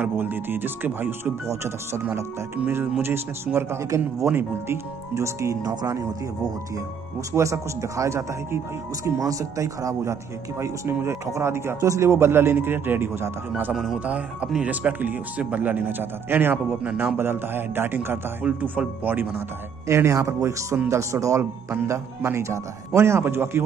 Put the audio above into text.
बोल देती है, जिसके भाई उसको बहुत ज्यादा सदमा लगता है कि मुझे इसने सुअर कहा। लेकिन वो नहीं भूलती, जो उसकी नौकरानी होती है वो होती है, उसको ऐसा कुछ दिखाया जाता है कि भाई उसकी मानसिकता ही खराब हो जाती है कि भाई उसने मुझे ठुकरा दिया, तो इसलिए वो बदला लेने के लिए रेडी हो जाता है। जो मासामुने होता है अपनी रिस्पेक्ट के लिए उससे बदला लेना चाहता है। एंड यहाँ पर वो अपना नाम बदलता है, डाइटिंग करता है, full to full body बनाता है। एंड यहाँ पर वो एक सुंदर सुडौल बंदा बन ही जाता है। और यहाँ पर जो अकी।